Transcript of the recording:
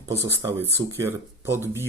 Pozostały cukier podbiłem.